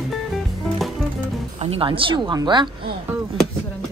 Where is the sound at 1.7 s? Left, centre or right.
Centre.